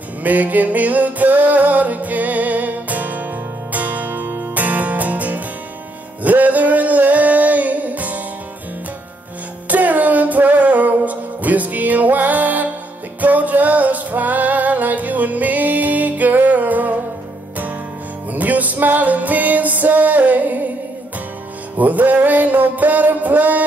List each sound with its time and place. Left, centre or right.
0.2 s music: right
9.7 s music: right
18.3 s music: right
21.7 s music: right